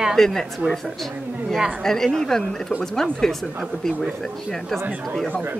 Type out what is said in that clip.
Then that's worth it. Yeah. And even if it was one person, it would be worth it. You know, it doesn't have to be a whole